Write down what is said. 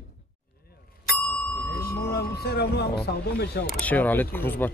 Chevrolet Cruze.